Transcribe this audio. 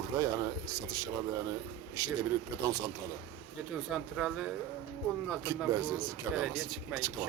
Burada yani satışlara yani işletebilir beton santralı. Beton santrali onun altından bu Gitmez, belediye çıkamaz. çıkmayı. Çıkamaz.